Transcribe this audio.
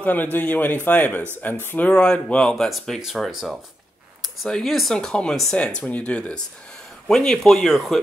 Going to do you any favors. And fluoride, well, that speaks for itself. So use some common sense when you do this. When you put your equipment